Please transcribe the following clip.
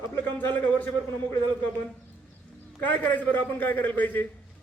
आपलं काम झालं का? वर्षभर पुन्हा मोकळे झालो का आपण? काय करायचं बरं? आपण काय करायला पाहिजे?